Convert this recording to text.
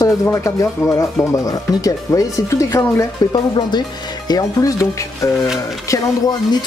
Devant la carte graphique, voilà, bon bah voilà, nickel. Vous voyez, c'est tout écrit en anglais, vous pouvez pas vous planter. Et en plus, donc, quel endroit nettoyer.